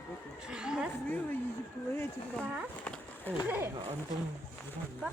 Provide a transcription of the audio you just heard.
Накрила її пледиком. Два, три.